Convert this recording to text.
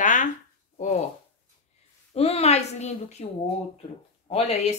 Tá? Ó, um mais lindo que o outro. Olha esse.